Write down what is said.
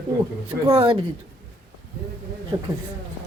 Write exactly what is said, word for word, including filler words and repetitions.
ಶುಕ್ರವಾರ ಬಿದ್ದಿತ್ತು, ಶುಕ್ರವಾರ.